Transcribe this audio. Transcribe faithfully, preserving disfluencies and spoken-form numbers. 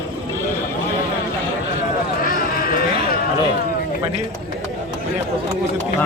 Hello.